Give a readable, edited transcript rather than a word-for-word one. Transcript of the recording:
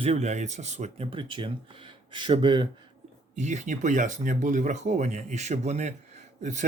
З'являється сотня причин, щоб їхні пояснення були враховані і щоб вони це.